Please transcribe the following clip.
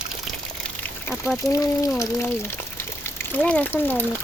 അപ്പോൾ തന്നെ നേരെയായി. നല്ല രസമുണ്ടായിരുന്നു.